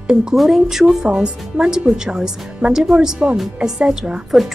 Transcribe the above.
Including true, false, multiple choice, multiple response, etc. For